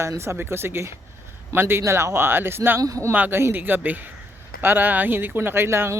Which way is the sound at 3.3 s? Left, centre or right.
Right.